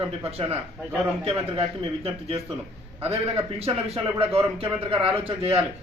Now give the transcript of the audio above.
Committee పక్షాన గౌరవ ముఖ్యమంత్రి గారికి మేము విజ్ఞప్తి చేస్తున్నాం. అదేవిధంగా పింఛన్ల విషయంలో కూడా గౌరవ ముఖ్యమంత్రి గారు ఆలోచన చేయాలి.